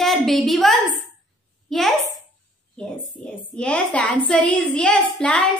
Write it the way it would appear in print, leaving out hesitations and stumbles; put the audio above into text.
Their baby ones? Yes? Yes, yes, yes. The answer is yes. Plants.